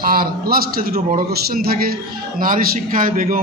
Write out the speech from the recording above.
আর লাস্টে দুটো বড় কোশ্চেন থাকে, নারী শিক্ষায় বেগম।